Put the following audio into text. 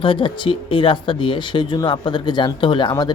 কোথায় যাচ্ছি এই রাস্তা দিয়ে, সেই জন্য আপনাদেরকে জানতে হলে আমাদের।